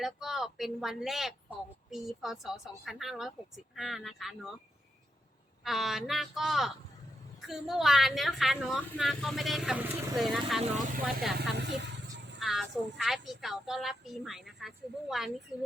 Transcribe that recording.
แล้วก็เป็นวันแรกของปีพศ 2565 นะคะเนาะ หน้าก็ คือเมื่อวานเนี่ยนะคะเนาะหน้าก็ไม่ได้ทำคลิปเลยนะคะเนาะว่าจะทำคลิป ส่งท้ายปีเก่าต้อนรับปีใหม่นะคะ คือเมื่อวานนี้คือ